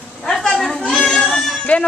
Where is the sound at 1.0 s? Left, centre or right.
Left.